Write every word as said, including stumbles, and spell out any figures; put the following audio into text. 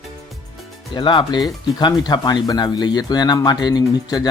પહેલાં આપણે તીખા મીઠા પાણી બનાવી લઈએ, તો એના માટેની મિક્સર.